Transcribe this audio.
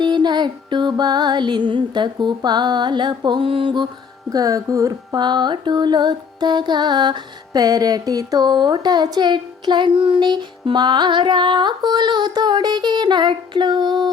నట్టు బాలింతకు పాల పొంగు గగుర్పాటులొత్తగా పెరటి తోట చెట్లన్నీ మారాకులు తొడిగినట్లు.